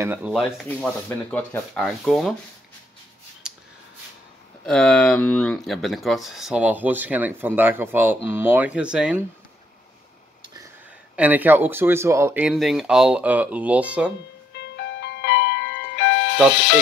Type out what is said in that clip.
Livestream wat er binnenkort gaat aankomen. Ja, binnenkort zal wel waarschijnlijk vandaag of al morgen zijn. En ik ga ook sowieso al één ding al lossen. Dat